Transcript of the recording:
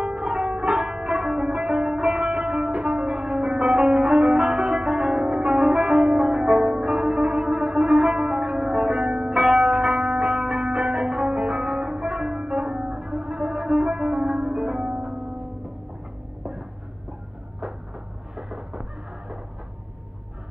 (no speech)